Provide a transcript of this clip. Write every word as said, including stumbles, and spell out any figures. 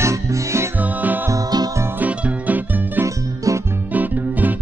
Descuido.